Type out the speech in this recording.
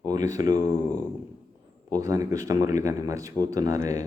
పోలీసులు పోసాని కృష్ణమురళి గారిని మర్చిపోతున్నారే.